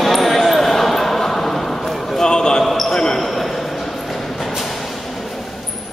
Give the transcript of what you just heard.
Oh, hold on. Time out.